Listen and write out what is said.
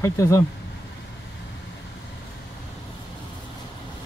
8대3.